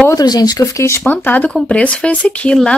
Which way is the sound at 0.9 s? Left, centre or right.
Left.